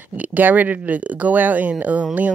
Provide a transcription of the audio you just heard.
Got ready to go out and Liam.